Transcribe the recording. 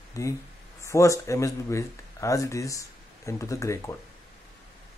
The first MSB bit as it is into the gray code.